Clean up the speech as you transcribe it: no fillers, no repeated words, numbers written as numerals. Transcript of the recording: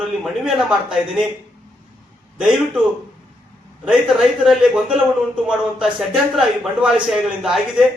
ಮನವಿಯನ್ನ ಮಾಡ್ತಾ ಇದ್ದೀನಿ. ದಯವಿಟ್ಟು ರೈತರಲ್ಲಿ ಗೊಂದಲವನ್ನು ಉಂಟು ಮಾಡುವಂತಹ ಷಡ್ಯಂತ್ರ ಈ ಬಂಡವಾಳಶಾಹಿಗಳಿಂದ ಆಗಿದೆ.